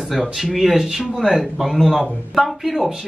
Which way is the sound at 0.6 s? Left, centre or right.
Centre.